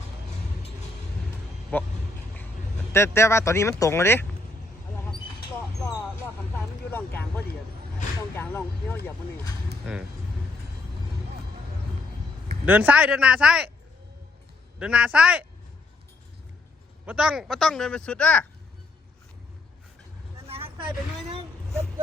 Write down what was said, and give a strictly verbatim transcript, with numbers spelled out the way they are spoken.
บ่ แต่แต่ว่าตอนนี้มันตรงแล้วดิ อะไรครับล้อล้อล้อข้างซ้ายมันอยู่ร่องกลางพอดีอะร่องกลางร่องที่เราเหยียบมันนี่ เออ เดินซ้ายเดินหน้าซ้าย เดินหน้าซ้าย ไม่ต้องไม่ต้องเดินไปสุดนะ นั่นนะฮักซ้ายไปหน่อยนึง